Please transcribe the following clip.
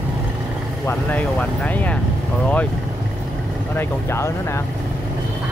Hoành đây rồi hoành đấy nha. Trời ơi, ở đây còn chợ nữa nè.